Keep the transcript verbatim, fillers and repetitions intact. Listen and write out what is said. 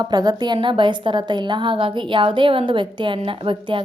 ಪ್ರಗತಿಯನ್ನು ಬಯಸ್ತಾರತ್ತ ಇಲ್ಲ. ಹಾಗಾಗಿ ಯಾವುದೇ ಒಂದು ವ್ಯಕ್ತಿಯನ್ನು ವ್ಯಕ್ತಿ.